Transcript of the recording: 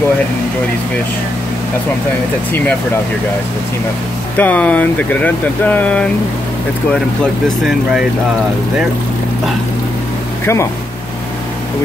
Go ahead and enjoy these fish. That's what I'm telling you. It's a team effort out here, guys. It's a team effort. Dun, dun, dun, dun, dun. Let's go ahead and plug this in right there. Come on.